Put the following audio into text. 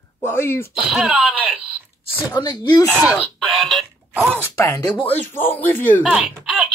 What are you fucking... Sit on this! Sit on it? You sit on... Bandit. Arse bandit? What is wrong with you? Hey,